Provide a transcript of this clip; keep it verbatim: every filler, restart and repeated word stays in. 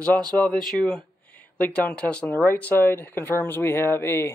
Exhaust valve issue. Leakdown test on the right side confirms we have a